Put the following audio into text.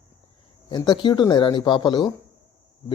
ఎంత క్యూట్ ఉన్నాయిరా నీ పాపలు.